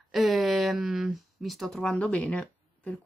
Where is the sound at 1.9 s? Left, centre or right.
Left.